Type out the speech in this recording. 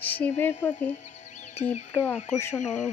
শিবের প্রতি তীব্র আকর্ষণ।